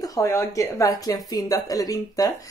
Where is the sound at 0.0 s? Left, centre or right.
Left.